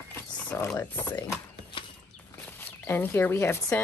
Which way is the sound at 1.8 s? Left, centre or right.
Left.